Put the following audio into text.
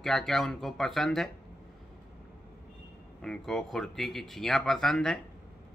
क्या क्या उनको पसंद है। उनको खुर्ती की छियाँ पसंद है।